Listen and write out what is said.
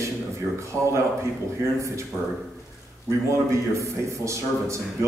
Of your called out people here in Fitchburg. We want to be your faithful servants and build.